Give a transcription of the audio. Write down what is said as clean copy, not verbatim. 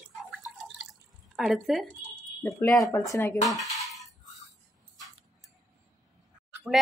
அடுத்து இந்த பிள்ளையாரை பளிச்சுன்னு ஆக்கிடுவோம்.